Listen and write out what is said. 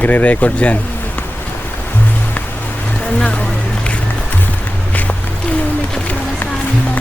Nagre-record dyan. Sana all.